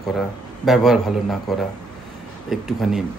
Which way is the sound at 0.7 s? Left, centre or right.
Centre.